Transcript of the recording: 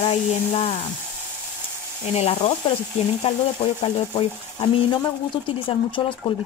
Ahí en el arroz, pero si tienen caldo de pollo, caldo de pollo. A mí no me gusta utilizar mucho los polvitos.